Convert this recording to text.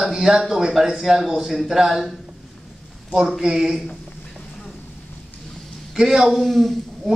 Candidato me parece algo central porque crea un